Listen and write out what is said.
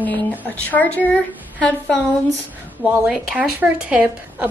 A charger, headphones, wallet, cash for a tip, a